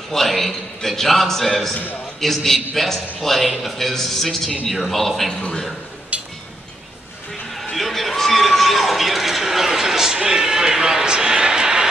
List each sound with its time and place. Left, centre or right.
0.1 s a man's voice: centre
5.3 s a man's voice: left
7.7 s a sound: centre